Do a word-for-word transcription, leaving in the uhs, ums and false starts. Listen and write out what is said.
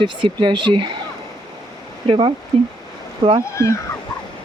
Всі пляжі приватні, платні.